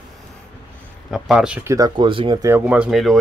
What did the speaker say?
A parte aqui da cozinha tem algumas melhorias.